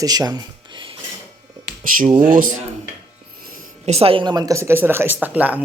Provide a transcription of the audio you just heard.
Siyang shoes. Sayang. Eh, sayang naman kasi kaysa naka-stock lang.